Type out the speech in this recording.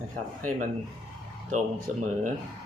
นะครับ ให้มัน ตรงเสมอ